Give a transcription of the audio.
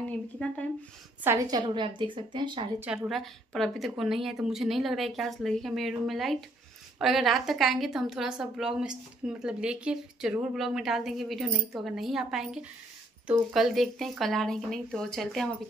नहीं, अभी कितना टाइम, 4:30 हो रहा है, आप देख सकते हैं 4:30 हो रहा है, पर अभी तक वो नहीं आए, तो मुझे नहीं लग रहा है कि आज लगेगा मेरे रूम में लाइट। और अगर रात तक आएंगे तो हम थोड़ा सा ब्लॉग में मतलब लेके ज़रूर ब्लॉग में डाल देंगे वीडियो, नहीं तो अगर नहीं आ पाएंगे तो कल देखते हैं, कल आ रहे हैं कि नहीं। तो चलते हैं हम अभी।